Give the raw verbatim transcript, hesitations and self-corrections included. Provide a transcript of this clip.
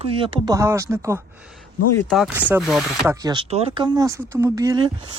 Є по багажнику. Ну і так все добре. Так, є шторка в нас в автомобілі.